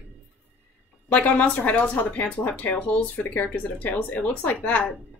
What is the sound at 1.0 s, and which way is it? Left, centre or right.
Speech, left.